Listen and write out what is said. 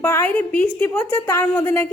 বাইরে বৃষ্টি পড়ছে, তার মধ্যে নাকি।